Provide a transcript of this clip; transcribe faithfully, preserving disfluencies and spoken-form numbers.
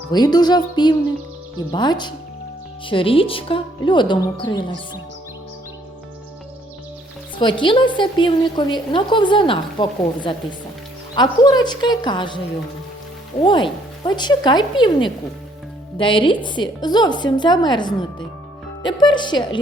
Видужав півник і бачить, що річка льодом укрилася. Схотілося півникові на ковзанах поковзатися, а курочка й каже йому: "Ой, почекай, півнику, дай річці зовсім замерзнути. Тепер ще